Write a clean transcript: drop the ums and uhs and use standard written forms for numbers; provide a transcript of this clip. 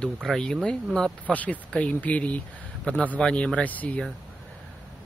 Украины над фашистской империей под названием Россия.